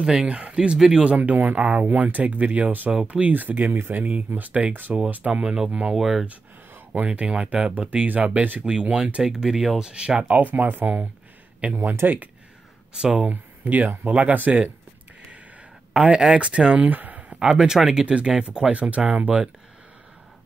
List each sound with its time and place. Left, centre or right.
0.0 s speech: centre
1.1 s speech: right
1.9 s speech: right
5.1 s speech: right
5.9 s speech: centre
7.1 s speech: right
8.6 s speech: centre
10.4 s speech: right
13.0 s speech: centre
13.3 s speech: right
15.9 s speech: centre; by 17.4 s right
17.4 s speech: centre